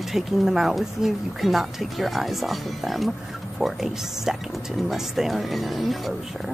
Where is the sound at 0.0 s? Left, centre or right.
Centre.